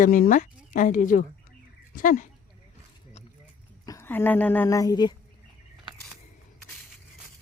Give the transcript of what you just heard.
જમીનમાં. આ રે જો છે ને, આ નાના નાના હીરે.